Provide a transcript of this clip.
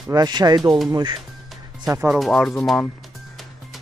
Və şəhid olmuş Səfərov Arzuman.